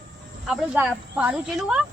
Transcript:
આપણે ભાડું ચેલું હો.